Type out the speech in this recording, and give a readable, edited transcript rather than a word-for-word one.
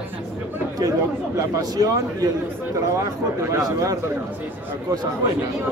Que la pasión y el trabajo te van a llevar a cosas buenas.